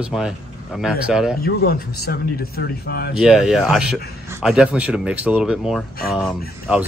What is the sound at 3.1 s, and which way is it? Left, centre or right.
Speech, centre.